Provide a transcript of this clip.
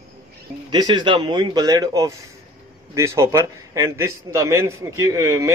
This is the moving blade of this hopper, and this the main